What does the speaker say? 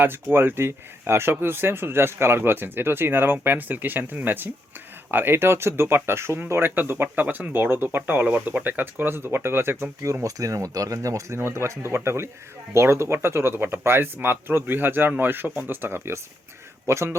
কাজ, কোয়ালিটি সব কিছু সেম, শুধু জাস্ট কালারগুলো চেঞ্জ। এটা হচ্ছে ইনার এবং প্যান্ট সিল্কি শ্যান্টেন ম্যাচিং। আর এটা হচ্ছে দোপাট্টা, সুন্দর একটা দোপাট্টা পাচ্ছেন, বড় দোপাট্টা, অল ওভার দোপাট্টায় কাজ করা আছে। দোপাট্টাগুলো আছে একদম পিওর মসলিনের মধ্যে, অর্গানজা মসলিনের মধ্যে পাচ্ছেন দোপাট্টাগুলি, বড় দোপাট্টা, চৌড়া দোপাট্টা। প্রাইস মাত্র 2950 টাকা পিয়ার্স। পছন্দ।